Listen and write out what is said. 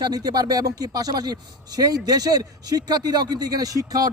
নিতে পারবে এবং কি পাশাপাশি সেই দেশের শিক্ষার্থীরাও কিন্তু এখানে শিক্ষা।